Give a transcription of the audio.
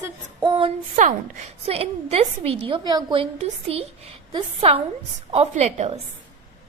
Its own sound. So in this video we are going to see the sounds of letters.